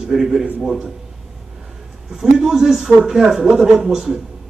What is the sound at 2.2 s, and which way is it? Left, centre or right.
A man's voice, centre.